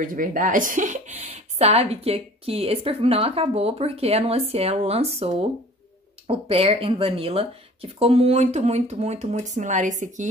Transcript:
De verdade, sabe que esse perfume não acabou porque a Nuancielo lançou o Pear and Vanilla, que ficou muito, muito, muito, muito similar a esse aqui.